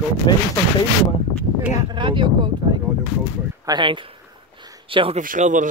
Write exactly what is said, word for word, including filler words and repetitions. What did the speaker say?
Ik weet iets van Veluwe, maar... Ja, Radio Kootwijk. Radio Kootwijk. Hi Henk. Zeg ook een verschil wat.